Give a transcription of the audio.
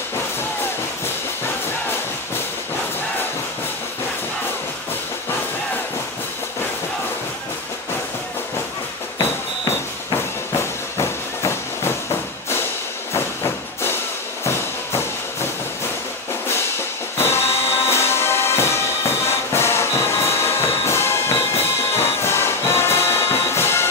(no speech)